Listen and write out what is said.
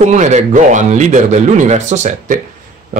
Comune del Gohan, leader dell'Universo 7, la